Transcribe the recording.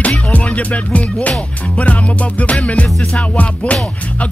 All on your bedroom wall. But I'm above the rim and this is how I ball. A